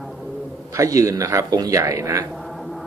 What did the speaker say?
พระยืนนะครับ องค์ใหญ่นะ